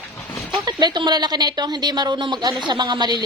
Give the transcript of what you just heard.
Bakit ba itong malalaki na ito ang hindi marunong mag-ano sa mga maliliit?